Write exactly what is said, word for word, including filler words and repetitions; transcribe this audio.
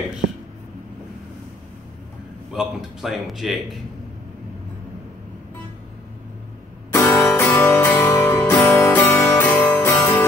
Welcome to Playing with Jake.